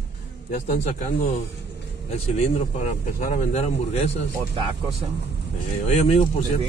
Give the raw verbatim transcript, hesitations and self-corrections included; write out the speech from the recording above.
Ya están sacando el cilindro para empezar a vender hamburguesas. O tacos, ¿eh? Eh, oye, amigo, por cierto.